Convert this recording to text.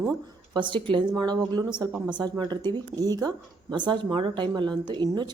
ಫಸ್ಟಿಗೆ ಕ್ಲೆನ್ಸ್ ಮಾಡೋವಾಗ್ಲೂ ಸ್ವಲ್ಪ ಮಸಾಜ್ ಮಾಡಿರ್ತೀವಿ. ಈಗ ಮಸಾಜ್ ಮಾಡೋ ಟೈಮಲ್ಲಂತೂ ಇನ್ನೂ.